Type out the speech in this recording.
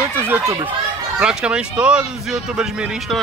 Muitos youtubers. Praticamente todos os youtubers mirim estão